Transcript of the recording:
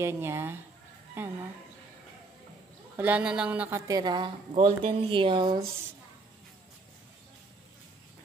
Niya. Ayan, oh. Wala na lang nakatira. Golden Hills.